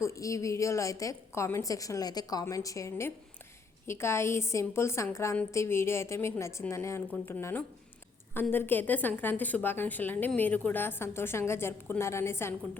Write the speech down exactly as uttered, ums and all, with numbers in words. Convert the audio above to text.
ఈ వీడియోలో అయితే కామెంట్ సెక్షన్లో అయితే కామెంట్ చేయండి. ఇక ఈ సింపుల్ సంక్రాంతి వీడియో అయితే మీకు నచ్చిందని అనుకుంటున్నాను. అందరికీ అయితే సంక్రాంతి శుభాకాంక్షలు అండి. మీరు కూడా సంతోషంగా జరుపుకున్నారనేసి అనుకుంటున్నాను.